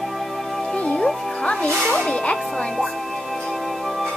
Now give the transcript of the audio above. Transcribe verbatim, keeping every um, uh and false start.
Hey, you caught me. It's will be excellent.